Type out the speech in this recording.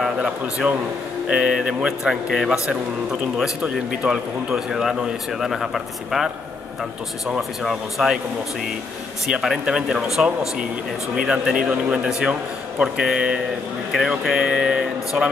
De la exposición demuestran que va a ser un rotundo éxito. Yo invito al conjunto de ciudadanos y ciudadanas a participar, tanto si son aficionados al bonsái como si aparentemente no lo son o si en su vida han tenido ninguna intención, porque creo que